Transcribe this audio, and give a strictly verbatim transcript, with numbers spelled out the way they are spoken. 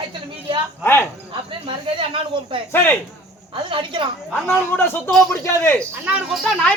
Media ஆ, அப்படின்னு மறுகதி அண்ணான்னு கூப்பிட்டேன். சரி. அதுக்கு அடிக்கிறான். அண்ணானு கூட சுத்தமா பிடிக்காது. அண்ணான்னு கூப்பிட்டா நாய்.